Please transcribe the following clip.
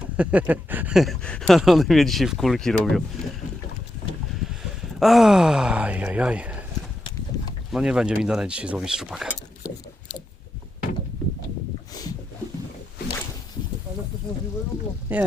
Ale one mnie dzisiaj w kulki robią. Aj, aj, aj. No nie będzie mi dane dzisiaj złowić szczupaka. Ale coś możliwego było? Nie.